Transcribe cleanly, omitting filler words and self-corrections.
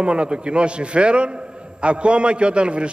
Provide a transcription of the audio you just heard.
Το κοινό συμφέρον, ακόμα και όταν βρισκόμαστε.